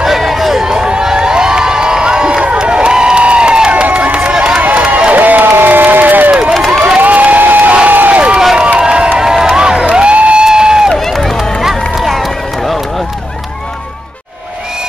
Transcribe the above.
That's scary.